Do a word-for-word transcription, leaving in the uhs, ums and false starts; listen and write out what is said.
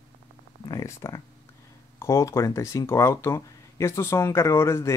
Ahí está. Colt cuarenta y cinco Auto. Y estos son cargadores de